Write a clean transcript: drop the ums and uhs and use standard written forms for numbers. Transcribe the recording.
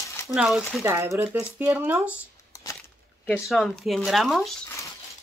Una bolsita de brotes tiernos, que son 100 gramos.